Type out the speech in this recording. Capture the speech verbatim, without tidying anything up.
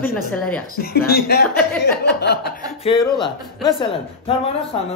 Bilməsələr yaxşıdır da. Xeyr ola. Xeyr ola. Məsələn, Pərvanə xanım.